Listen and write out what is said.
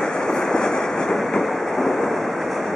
(no speech)